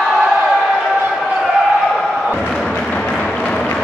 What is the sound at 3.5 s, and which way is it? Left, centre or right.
Applause, left.